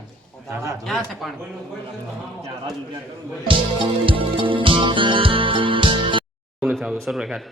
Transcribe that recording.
ક્યાં છે પાણી? નથી આવતું સર.